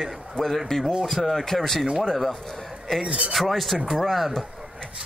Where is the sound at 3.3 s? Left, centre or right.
Centre.